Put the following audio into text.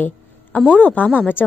အမိုးတို့ဘာမှမကြုံ။